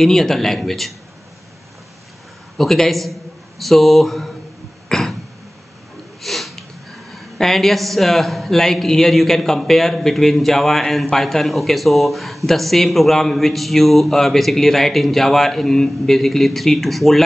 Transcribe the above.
Any other language. Okay guys, so and yes, like here you can compare between Java and Python. Okay, so the same program which you basically write in Java in basically 3 to 4